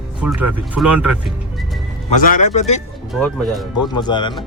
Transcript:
Full traffic, full on traffic. मजा आ रहा है प्रतीक? बहुत मजा आ रहा है. बहुत मजा आ रहा है ना?